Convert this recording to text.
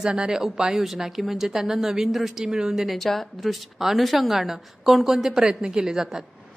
जाणाऱ्या उपाययोजना की म्हणजे त्यांना नवीन दृष्टी मिळवून देण्याच्या अनुषंगानं कोणकोणते प्रयत्न केले जातात?